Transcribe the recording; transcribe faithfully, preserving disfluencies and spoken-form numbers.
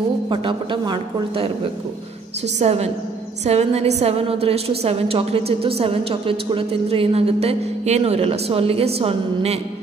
ಪಟ ಪಟ ಮಾಡ್ಕೊಳ್ತಾ ಇರಬೇಕು. ಸೊ ಸೆವೆನ್, ಸೆವೆನಲ್ಲಿ ಸೆವೆನ್ ಹೋದರೆ ಎಷ್ಟು? ಸೆವೆನ್ ಚಾಕ್ಲೇಟ್ಸ್ ಇತ್ತು, ಸೆವೆನ್ ಚಾಕ್ಲೇಟ್ಸ್ ಕೂಡ ತಿಂದರೆ ಏನಾಗುತ್ತೆ? ಏನೂ ಇರಲ್ಲ. ಸೊ ಅಲ್ಲಿಗೆ ಸೊನ್ನೆ.